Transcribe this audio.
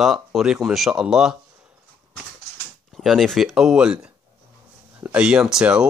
أريكم إن شاء الله يعني في أول الأيام تاعو.